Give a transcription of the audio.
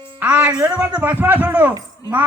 ఆ 7 మంది భస్మాసురుడు మా.